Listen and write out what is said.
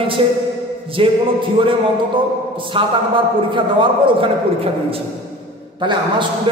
দিয়েছে, যে কোনো থিওরেম অন্তত 7-8 বার পরীক্ষা দেওয়ার পর ওখানে পরীক্ষা দিয়েছে। তাহলে আমার স্টুডেন্ট।